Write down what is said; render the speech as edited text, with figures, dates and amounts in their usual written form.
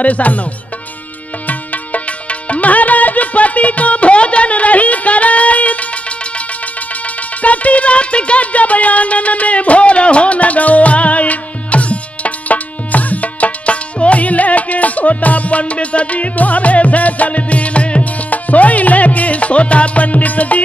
परेशान न हो। महाराज पति को भोजन रही कराई, कटी रात का जब आंगन में भोर हो न गवाई। सोई लेके सोटा पंडित जी द्वारे से चल दीने, सोई लेके सोटा पंडित जी।